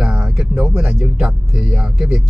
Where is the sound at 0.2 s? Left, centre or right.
Centre.